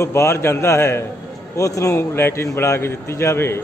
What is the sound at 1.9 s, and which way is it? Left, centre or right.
A man's voice, left.